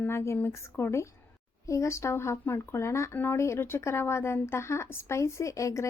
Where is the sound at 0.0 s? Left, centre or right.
Left.